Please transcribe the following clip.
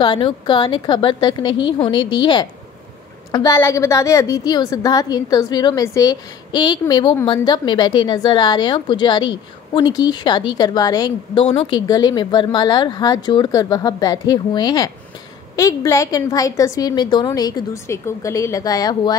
कानों कान खबर तक नहीं होने दी है। वेल आगे बता दें, अदिति और सिद्धार्थ की इन तस्वीरों में से एक में वो मंडप में बैठे नजर आ रहे हैं और पुजारी उनकी शादी करवा रहे हैं। दोनों के गले में वरमाला और हाथ जोड़कर वह बैठे हुए हैं। एक black and white तस्वीर में दोनों ने एक दूसरे को गले लगाया हुआ।